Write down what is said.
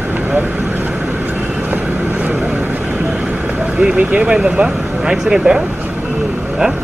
మీకేమైందమ్మా? యాక్సిడెంటా?